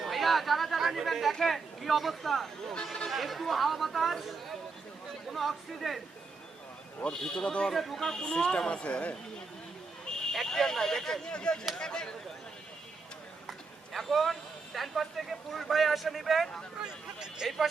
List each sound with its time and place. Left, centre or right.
0.0 s speech: centre
1.3 s speech: centre
7.0 s a woman's voice: left
7.7 s speech: centre
8.0 s a woman's voice: centre
10.1 s a sound: centre
10.4 s speech: centre
11.3 s a woman's voice: left
13.5 s speech: centre
16.8 s speech: centre